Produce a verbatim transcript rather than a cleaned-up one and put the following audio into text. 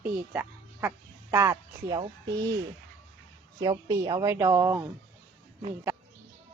ปีจ้ะผักกาดเขียวปี เขียวปีเอาไว้ดอง นี่ก็